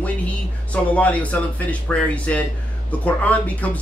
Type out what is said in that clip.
When he sallallahu alayhi wasallam finished prayer, he said, the Quran becomes